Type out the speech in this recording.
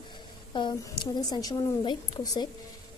මෙතන sin සමාන 1 by cosec.